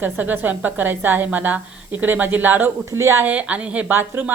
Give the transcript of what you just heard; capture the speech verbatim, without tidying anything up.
सगळं स्वयंपाक करायचा आहे मला. इकडे माझी लाडो उठली आहे आणि हे बाथरूम.